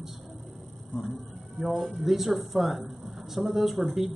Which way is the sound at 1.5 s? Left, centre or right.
Centre.